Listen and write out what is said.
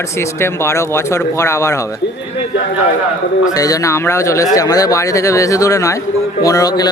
System 12 বছর পর আবার হবে, সেই জন্য আমরাও চলে এসেছি। আমাদের বাড়ি থেকে বেশি দূরে নয়, 15 কিলো।